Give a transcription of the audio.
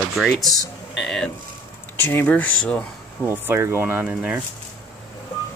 Grates and chamber, so a little fire going on in there.